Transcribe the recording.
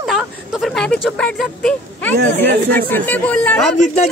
तो फिर मैं भी चुप बैठ जाती। है कि नहीं? मैंने बोला। आप जितना।